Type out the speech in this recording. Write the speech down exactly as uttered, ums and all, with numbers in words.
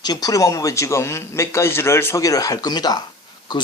지금 풀이 방법에 지금 몇 가지를 소개를 할 겁니다. 그.